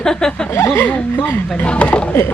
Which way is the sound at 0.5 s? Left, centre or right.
Left.